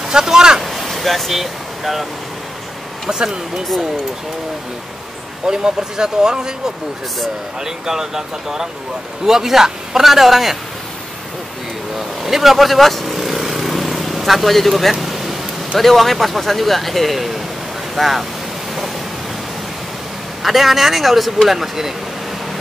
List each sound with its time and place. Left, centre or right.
0.1 s speech: right
0.6 s a sound: centre
0.8 s speech: centre
3.1 s speech: right
5.5 s a man's voice: right
12.2 s vehicle: centre
15.8 s speech: centre
20.4 s a man's voice: centre